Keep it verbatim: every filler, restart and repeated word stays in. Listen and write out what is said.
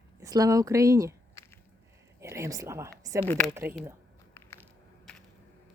І слава Україні! Героям слава! Все буде Україна!